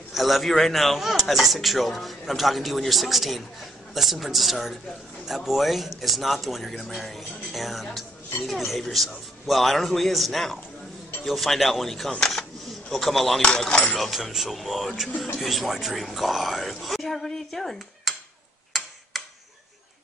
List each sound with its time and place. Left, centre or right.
0.1 s speech: centre
13.4 s speech: centre
13.9 s speech: centre
18.7 s tick-tock: centre